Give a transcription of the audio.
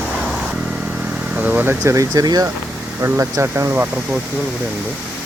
അതുപോലെ ചെറിയ ചെറിയ വെള്ളച്ചാട്ടങ്ങൾ, വാട്ടർഫോൾസുകൾ ഇവിടെ ഉണ്ട്.